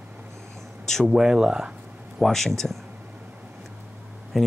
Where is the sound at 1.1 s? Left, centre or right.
Centre.